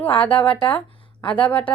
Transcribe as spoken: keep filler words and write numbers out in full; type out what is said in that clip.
আদা বাটা। আদা বাটা।